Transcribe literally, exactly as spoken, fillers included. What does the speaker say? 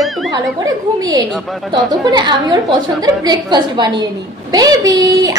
একটু ভালো করে ঘুমিয়ে নি, ততক্ষণে আমি ওর পছন্দের ব্রেকফাস্ট বানিয়ে নিই। বেবি।